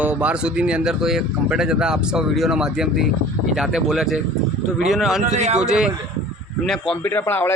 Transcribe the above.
12 સુધીની અંદર તો એ કમ્પ્લીટ જ હતા. આપ સૌ વિડીયોના માધ્યમથી એ જાતે બોલે છે, તો વિડીયોના અંત સુધી જોજે. એમને કોમ્પ્યુટર પણ આવડે.